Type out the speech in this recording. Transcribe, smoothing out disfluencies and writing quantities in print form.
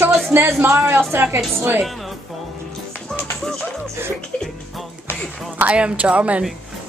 SNES Mario Circuit 3. I am German.